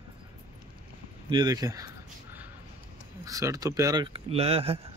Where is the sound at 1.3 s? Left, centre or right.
Centre.